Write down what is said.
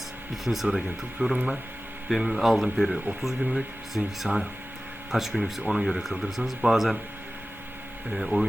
İkinci sıradakini tıklıyorum ben. Benim aldığım peri 30 günlük. Sizinkisi kaç günlükse ona göre kırdırırsınız. Bazen oyun